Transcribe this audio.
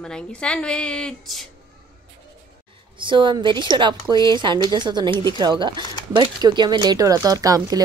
बनाएंगे sandwich. So I am very sure आपको ये सैंडविच जैसा तो नहीं दिख रहा होगा, बट क्योंकि हमें लेट हो रहा था और काम के लिए।